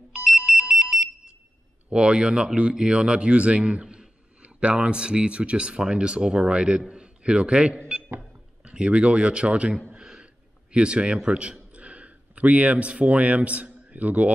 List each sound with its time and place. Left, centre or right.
0.5 s telephone dialing: right
1.9 s speech: right
3.8 s a sound: centre
4.4 s a man's voice: right
9.9 s a sound: right
10.7 s speech: right